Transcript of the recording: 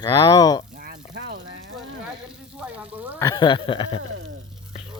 เข้า งานเข้าแล้ว เปิดแอร์เย็นช่วยกันเบ้อ